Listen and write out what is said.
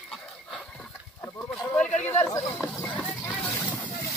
पलीकडे.